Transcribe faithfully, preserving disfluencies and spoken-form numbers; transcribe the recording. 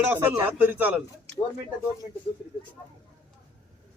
असेल ना तरी चालेल. दोन मिनिटं, दोन मिनिटं, दुसरी देतो.